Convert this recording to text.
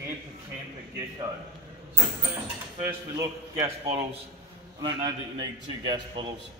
Camper Gecko. So first we look, gas bottles. I don't know that you need two gas bottles.